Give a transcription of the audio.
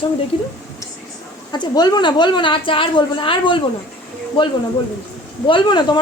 আমি দেখি তো। আচ্ছা বলবো না, বলবো না, আচ্ছা আর বলবো না, আর বলবো না, বলবো না, বলবো না, বলবো না তোমার।